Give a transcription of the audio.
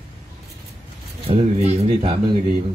เรื่องดีๆไม่ได้ถามเรื่องดีๆ